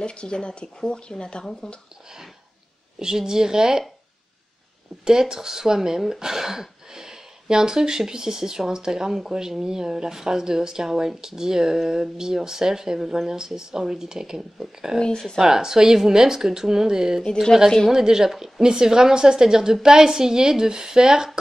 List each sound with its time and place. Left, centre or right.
0.0 s speech: left
3.0 s speech: right
5.0 s speech: right
15.0 s speech: centre
15.4 s speech: centre